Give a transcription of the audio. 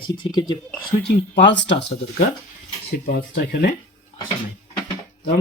থেকে যে সুইচিং পালসটা আসা দরকার, সেই পালসটা এখানে আসে নাই। তার।